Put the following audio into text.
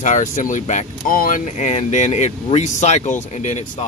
Entire assembly back on, and then it recycles, and then it stops.